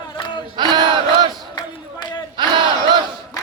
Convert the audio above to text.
আনারস, আনারস।